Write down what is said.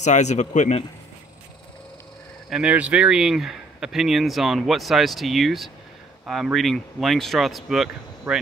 Size of equipment. And there's varying opinions on what size to use. I'm reading Langstroth's book right